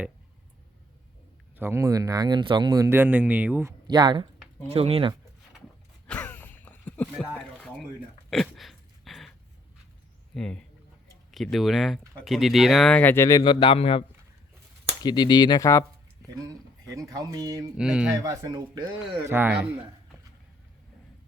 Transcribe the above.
20,000หาเงิน20,000เดือนหนึ่งนี่อู้ยากนะ ช่วงนี้นะ ไม่ได้หรอก20,000อ่ะ นี่คิดดูนะ คิดดีๆนะใครจะเล่นรถดำครับ คิดดีๆนะครับ เห็นเขามีไม่ใช่ว่าสนุกเด้อรถ ใช่ ดำน่ะ